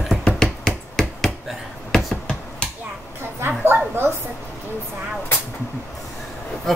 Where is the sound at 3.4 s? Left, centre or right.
Right.